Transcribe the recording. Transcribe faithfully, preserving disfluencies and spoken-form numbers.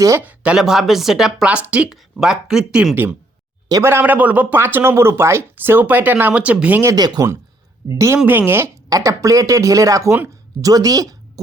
তাহলে ভাববেন সেটা প্লাস্টিক বা কৃত্রিম ডিম। এবার আমরা বলবো পাঁচ নম্বর উপায়। সে উপায়টার নাম হচ্ছে ভেঙে দেখুন। ডিম ভেঙে একটা প্লেটে ঢেলে রাখুন। যদি